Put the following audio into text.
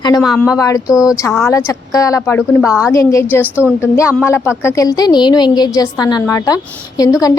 And మా అమ్మ వాడితో చాలా చక్కగా అలా పడుకుని బాగా ఎంగేజ్ చేస్తూ ఉంటుంది. అమ్మ అలా పక్కకి వెళ్తే నేను ఎంగేజ్ చేస్తాను అనమాట. ఎందుకంటే.